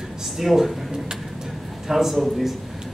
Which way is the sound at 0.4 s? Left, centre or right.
Centre.